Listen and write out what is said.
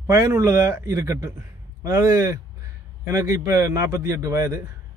பயனுள்ளதாக இருக்கட்டும். அதாவது எனக்கு இப்போ 48 வயது.